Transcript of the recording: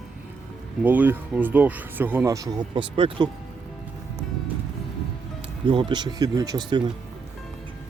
Були уздовж всього нашого проспекту, його пішохідної частини.